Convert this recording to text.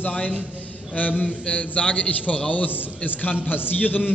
Sein, sage ich voraus, es kann passieren.